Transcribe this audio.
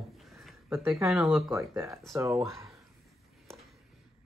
But they kind of look like that. So.